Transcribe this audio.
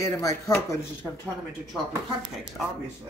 Added my cocoa. This is going to turn them into chocolate cupcakes, obviously.